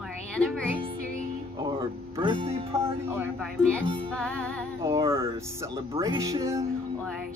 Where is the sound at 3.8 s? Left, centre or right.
Centre.